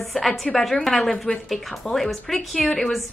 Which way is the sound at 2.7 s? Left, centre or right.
Centre.